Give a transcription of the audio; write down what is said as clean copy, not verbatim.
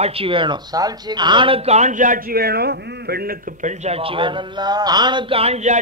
சாட்சி வேணும். ஆணுக்கு ஆண் சாட்சி வேணும், பெண்ணுக்கு பெண் சாட்சி வேணும். ஆணுக்கு ஆண் சாட்சி.